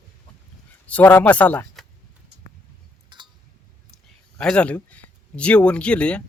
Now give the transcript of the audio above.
स्वरा मसाला. काय झालं, जेवण केले.